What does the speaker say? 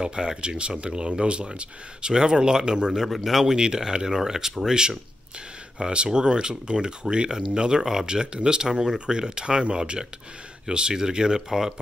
Packaging, something along those lines. So we have our lot number in there, but now we need to add in our expiration. So we're going to create another object, and this time we're going to create a time object. You'll see that again it